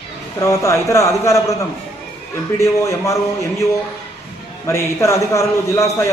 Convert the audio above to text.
తర్వాత ఇతర అధికార బృందం MPDO, MRO, MEO, మరి ఇతర అధికారులు, జిల్లా స్థాయి.